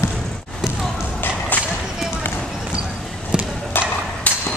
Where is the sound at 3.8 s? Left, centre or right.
Left.